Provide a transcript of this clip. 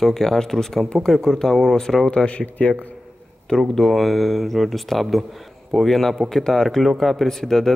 Tokie aštrūs kampukai, kur tą oro srautą šiek tiek trukdo, žodžiu, stabdo. Po vieną, po kitą arkliuką prisideda.